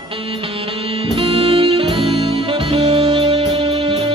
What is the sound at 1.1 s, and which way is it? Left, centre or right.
Music, right.